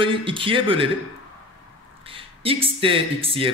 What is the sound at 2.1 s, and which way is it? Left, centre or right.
Speech, centre.